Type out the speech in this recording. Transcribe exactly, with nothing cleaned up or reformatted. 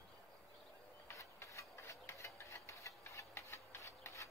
(no speech)